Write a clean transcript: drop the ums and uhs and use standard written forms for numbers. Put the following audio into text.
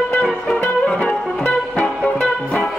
(no speech)